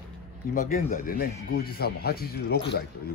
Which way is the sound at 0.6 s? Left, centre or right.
Left.